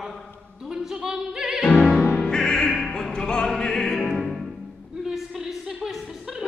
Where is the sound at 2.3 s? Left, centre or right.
Centre.